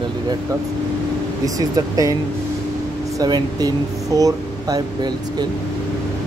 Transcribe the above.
Reactors. This is the 10, 17, 4 type belt scale.